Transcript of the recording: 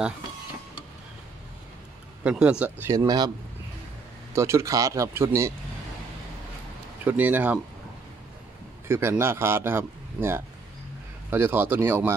เพื่อนๆเห็นไหมครับ ตัวชุดคาร์ดครับชุดนี้ นะครับ คือแผ่นหน้าคาร์ดนะครับ เนี่ย เราจะถอดตัวนี้ออกมา